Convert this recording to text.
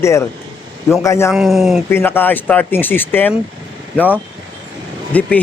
Yung kanyang pinaka starting system, no? DP.